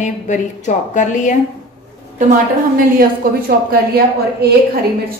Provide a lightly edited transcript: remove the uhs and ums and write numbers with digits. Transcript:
बारीक चॉप कर ली है। टमाटर हमने लिया, उसको भी चॉप कर लिया और एक हरी मिर्च।